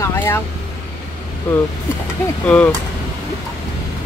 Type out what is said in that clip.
Ngồi không? Ừ. Ừ.